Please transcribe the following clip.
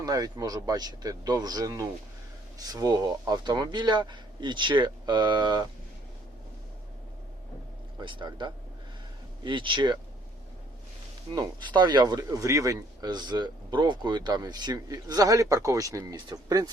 Навіть можу бачити довжину свого автомобіля і чи ось так, да? І чи, ну, став я в рівень з бровкою там і всім, і взагалі парковочним місцем. В принципі,